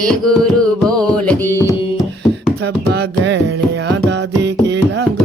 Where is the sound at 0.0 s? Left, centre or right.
Centre.